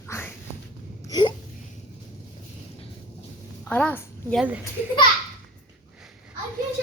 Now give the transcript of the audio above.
Aras geldi. Arkadaşlar.